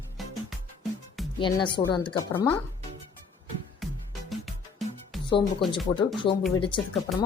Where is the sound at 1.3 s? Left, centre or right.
Centre.